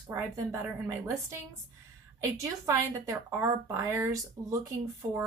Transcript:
Describe them better in my listings. I do find that there are buyers looking for